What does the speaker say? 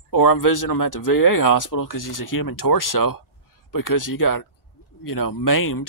Or I'm visiting him at the VA hospital because he's a human torso because he got, you know, maimed.